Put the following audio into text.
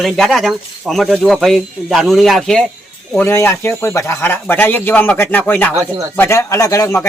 લઈને બેઠા છે. અમે તો જુઓ ભાઈ, દારૂણી આવશે, ઓને આવશે, કોઈ બધા હારા, બધા એક જેવા મગજના કોઈ ના હોય. સાચી વાત છે. બધા અલગ અલગ મગજ.